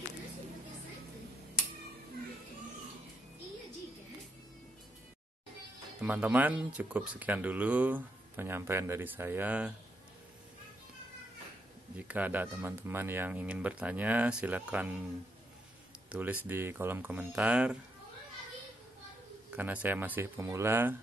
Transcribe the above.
Teman-teman, cukup sekian dulu penyampaian dari saya. Jika ada teman-teman yang ingin bertanya, silakan tulis di kolom komentar. Karena saya masih pemula.